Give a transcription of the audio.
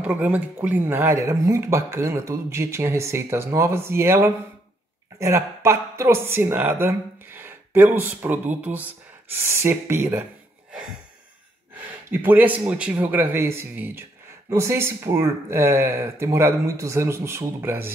Programa de culinária, era muito bacana, todo dia tinha receitas novas e ela era patrocinada pelos produtos Cepêra. E por esse motivo eu gravei esse vídeo. Não sei se por ter morado muitos anos no sul do Brasil,